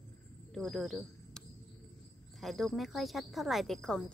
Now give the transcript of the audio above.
ดูดูดู ถ่ายรูปไม่ค่อยชัดเท่าไหร่แต่ของ